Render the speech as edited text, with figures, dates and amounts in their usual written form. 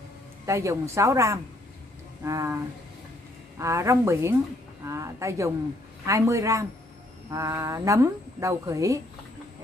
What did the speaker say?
Ta dùng 6 gram, rong biển ta dùng 20 gram, nấm đầu khỉ.